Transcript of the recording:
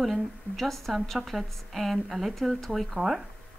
Just some chocolates and a little toy car.